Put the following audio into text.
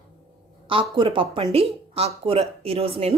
ఆకుకూర పప్పు అండి. ఆకుకూర ఈరోజు నేను